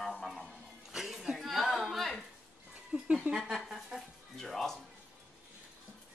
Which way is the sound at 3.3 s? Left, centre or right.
Centre.